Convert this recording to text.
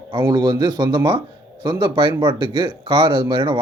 அவங்களுக்கு வந்து சொந்தமாக சொந்த பயன்பாட்டுக்கு கார் அது மாதிரியான.